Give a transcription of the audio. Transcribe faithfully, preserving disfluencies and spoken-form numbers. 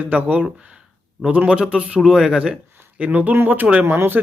দেখো, নতুন বছর তো শুরু হয়ে গেছে। এই নতুন বছরে মানুষের।